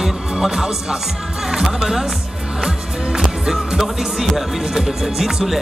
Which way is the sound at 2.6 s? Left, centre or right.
Centre.